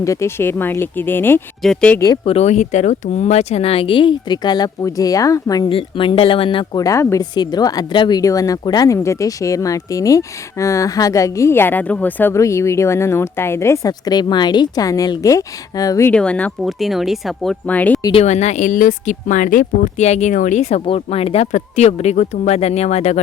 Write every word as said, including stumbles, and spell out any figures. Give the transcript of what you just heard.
ಜೊತೆ ಶೇರ್ ಮಾಡಲಿಕ್ಕಿದ್ದೇನೆ. ಜೊತೆಗೆ ಪುರೋಹಿತರು ತುಂಬ ಚೆನ್ನಾಗಿ ತ್ರಿಕಾಲ ಪೂಜೆಯ ಮಂಡಲ ಮಂಡಲವನ್ನು ಕೂಡ ಬಿಡಿಸಿದ್ರು. ಅದರ ವಿಡಿಯೋವನ್ನು ಕೂಡ ನಿಮ್ಮ ಜೊತೆ ಶೇರ್ ಮಾಡ್ತೀನಿ. ಹಾಗಾಗಿ ಯಾರಾದರೂ ಹೊಸಬರು ಈ ವಿಡಿಯೋವನ್ನು ನೋಡ್ತಾ ಇದ್ದರೆ ಸಬ್ಸ್ಕ್ರೈಬ್ ಮಾಡಿ, ಚಾನೆಲ್ಗೆ ವಿಡಿಯೋವನ್ನು ಪೂರ್ತಿ ನೋಡಿ, ಸಪೋರ್ಟ್ ಮಾಡಿ. ವಿಡಿಯೋವನ್ನು ಎಲ್ಲೂ ಸ್ಕಿಪ್ ಮಾಡದೆ ಪೂರ್ತಿಯಾಗಿ ನೋಡಿ ಸಪೋರ್ಟ್ ಮಾಡಿದ ಪ್ರತಿಯೊಬ್ಬರಿಗೂ ತುಂಬ ಧನ್ಯವಾದಗಳು.